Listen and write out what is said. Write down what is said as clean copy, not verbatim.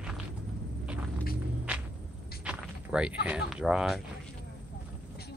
Right hand drive.